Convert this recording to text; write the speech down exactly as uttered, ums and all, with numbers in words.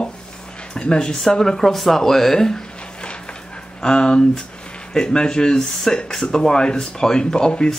It measures seven across that way, and it measures six at the widest point, but obviously